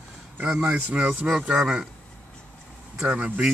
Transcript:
Got a nice smell. Smell kind of beat.